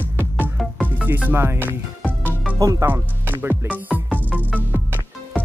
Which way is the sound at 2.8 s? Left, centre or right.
Right.